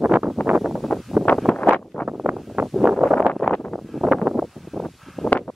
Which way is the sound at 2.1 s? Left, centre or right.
Right.